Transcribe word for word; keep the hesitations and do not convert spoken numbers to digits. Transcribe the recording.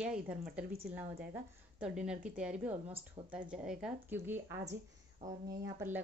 इधर मटर भी छिलना हो जाएगा, तो डिनर की तैयारी भी ऑलमोस्ट होता जाएगा क्योंकि आज और मैं यहाँ पर लग।